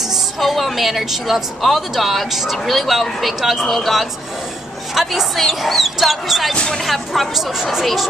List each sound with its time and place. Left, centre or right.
0.4 s speech: centre
3.6 s speech: centre
4.9 s speech: centre
6.5 s speech: centre
6.8 s speech: centre